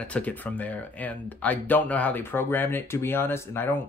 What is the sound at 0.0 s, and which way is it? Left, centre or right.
Speech, centre.